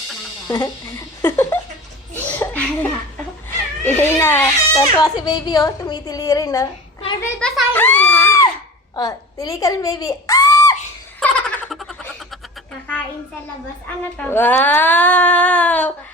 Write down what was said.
Hindi na. Tuwa si baby, oh. Tumitili rin, oh. Marvel, basahin mo nga. Oh, tili ka rin, baby. Ah! Kakain sa labas. Ano to? Wow!